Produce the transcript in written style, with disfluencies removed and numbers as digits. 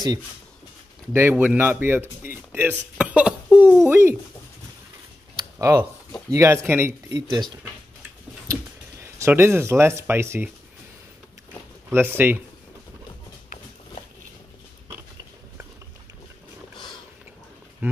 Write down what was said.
They would not be able to eat this. Ooh-wee. Oh, you guys can't eat this. So this is less spicy. Let's see.